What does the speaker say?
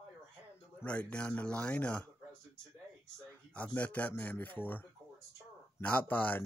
Right down the line. I've met that man before. Not Biden.